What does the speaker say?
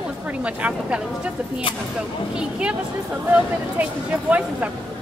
Was pretty much a cappella. It was just a piano. So can you give us just a little bit of taste? Because your voices are